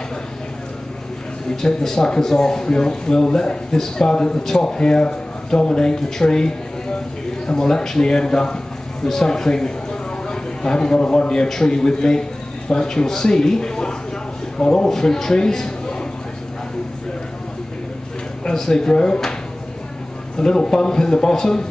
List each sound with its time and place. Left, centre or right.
1.6 s a man's voice: centre
18.4 s speech: centre
20.3 s speech: centre